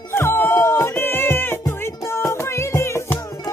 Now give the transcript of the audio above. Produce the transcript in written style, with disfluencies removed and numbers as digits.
ওরে তুই তো হইলি।